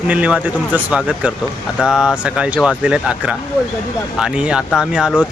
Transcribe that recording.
स्वप्नील निवाते तुमचं स्वागत करतो. आता सकाळचे वाजलेले आहेत 11 आणि आता आम्ही आलो.